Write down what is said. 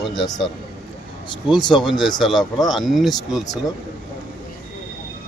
Open చేస్తారు. Schools open చేసే లోపల అన్ని స్కూల్స్లో.